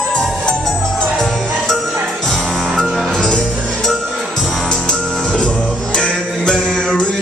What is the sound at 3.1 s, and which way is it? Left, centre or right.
Music, centre.